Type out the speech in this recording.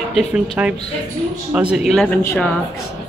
Different types. Or is it 11 sharks?